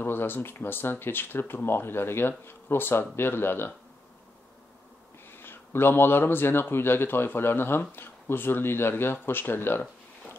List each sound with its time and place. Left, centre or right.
0.0 s speech: left
5.3 s speech: left